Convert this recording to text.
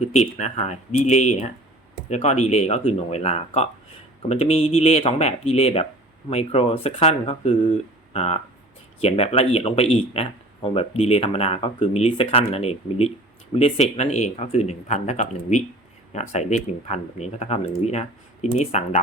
คือติดนะ high delay นะ แล้วก็ delay ก็คือหน่วงเวลาก็มันจะมี delay สองแบบ delay แบบ microsecond ก็คือ เขียนแบบละเอียดลงไปอีกนะเอาแบบ delay ธรรมดาก็คือ millisecond นั่นเอง millisec นั่นเองก็คือ 1,000เท่ากับ 1 วินะใส่เลข 1,000 แบบนี้ก็เท่ากับ 1 วินะ ทีนี้สั่งดับ